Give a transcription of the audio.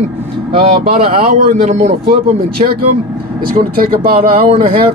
About an hour, and then I'm going to flip them and check them. It's going to take about an hour and a half.